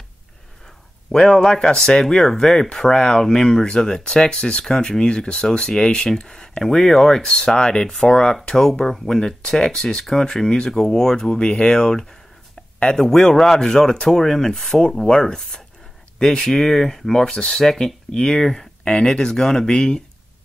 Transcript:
Well, like I said, we are very proud members of the Texas Country Music Association, and we are excited for October when the Texas Country Music Awards will be held at the Will Rogers Auditorium in Fort Worth. This year marks the second year, and it is going to be